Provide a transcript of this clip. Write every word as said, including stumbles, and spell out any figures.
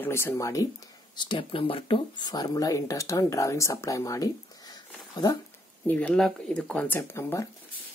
Calculation ಮಾಡಿ. Step number two, formula interest on drawings apply ಮಾಡಿ. ಹೌದಾ? ನೀವೆಲ್ಲ ಇದು ಕಾನ್ಸೆಪ್ಟ್ ನಂಬರ್.